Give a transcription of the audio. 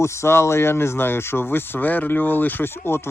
Кусала, я не знаю, що висверлювали щось. От.